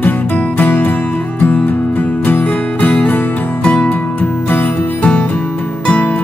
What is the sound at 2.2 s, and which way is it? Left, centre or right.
Music, left.